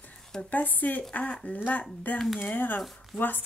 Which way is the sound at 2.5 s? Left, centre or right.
Left.